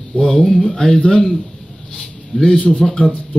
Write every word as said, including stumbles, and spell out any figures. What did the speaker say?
وهم أيضا ليسوا فقط.